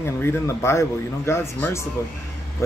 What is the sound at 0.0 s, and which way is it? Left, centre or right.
Speech, left.